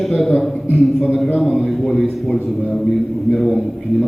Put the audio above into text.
Это фонограмма, наиболее используемая в мировом кинематографе.